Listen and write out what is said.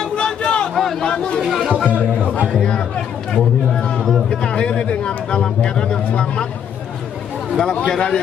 Aman, bagus ini. Akhirnya kita akhiri dengan dalam keadaan yang selamat, dalam keadaan yang